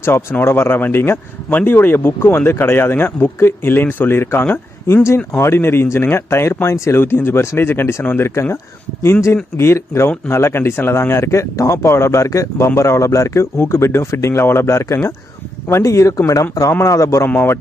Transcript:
ஆப்ஷனோட வர்ற வண்டிங்க. வண்டியுடைய புக்கு வந்து கிடையாதுங்க. புக்கு இல்லைன்னு சொல்லியிருக்காங்க. Engine ordinary இன்ஜினுங்க. Tyre points 75% condition வந்துருக்குங்க. Engine, கீர், கிரவுண்ட் நல்ல கண்டிஷனில் தாங்க இருக்குது. டாப் அவைலபிளாக இருக்குது, பம்பர் அவைலபிளாக இருக்குது, ஹூக்கு பெட்டும் ஃபிட்டிங்கில் அவைலபிளாக இருக்குங்க. வண்டி இருக்கும் இடம் ராமநாதபுரம் மாவட்டம்.